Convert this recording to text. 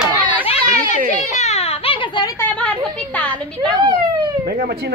Venga, China. Venga, ahorita ya vamos a dar sopita, lo invitamos. Venga, machina.